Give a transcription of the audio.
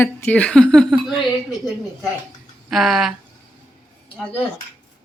થયું. એટલી ગરમી થાય. હા. આ જો.